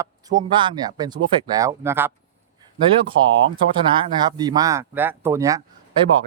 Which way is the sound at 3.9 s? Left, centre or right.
Centre.